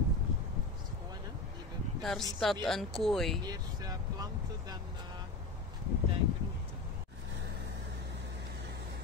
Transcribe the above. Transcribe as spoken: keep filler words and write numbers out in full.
Gewoon, hè? Die hebben Daar staat een kooi. Meer uh, planten dan, uh, dan groenten.